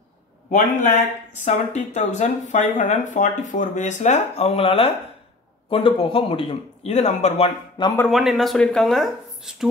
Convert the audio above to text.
1,70,544 வேஸில் அவங்களால கொண்டு போக முடியும். இது நம்பர் 1. நம்பர் 1 என்ன சொல்லியிருக்காங்க?